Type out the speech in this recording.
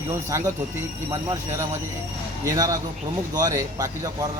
घेऊन सांगत होती की मनमाड शहरामध्ये येणारा जो प्रमुख द्वार आहे पाकिजा कॉर्नर.